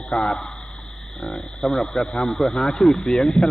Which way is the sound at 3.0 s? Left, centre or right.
Centre.